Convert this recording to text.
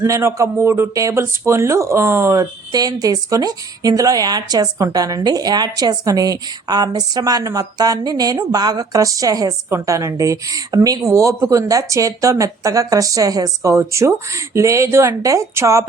నేను ఒక 3 టేబుల్ స్పూన్లు తేనె తీసుకుని ఇందులో యాడ్ చేసుకుంటానండి. యాడ్ చేసుకుని ఆ మిశ్రమాన్ని మొత్తాన్ని నేను బాగా క్రష్ చేసేసుకుంటానండి. మీకు ఓపిక ఉందా చేత్తో మెత్తగా క్రష్ చేసేసుకోవచ్చు, లేదు అంటే చాపర్.